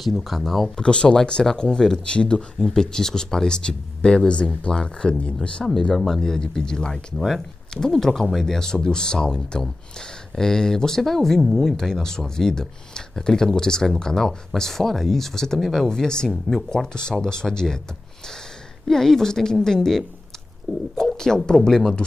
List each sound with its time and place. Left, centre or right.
0.0 s speech: centre
0.7 s speech: centre
5.9 s speech: centre
15.9 s speech: centre
18.9 s speech: centre
20.7 s speech: centre
21.0 s speech: centre